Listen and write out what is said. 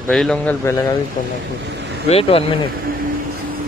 Bailhongal, Belagavi, Kolhapur. Wait 1 minute.